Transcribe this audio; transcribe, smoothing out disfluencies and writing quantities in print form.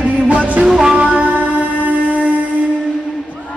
What you want.